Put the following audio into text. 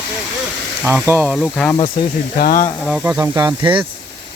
ก็ลูกค้ามาซื้อสินค้าเราก็ทำการ test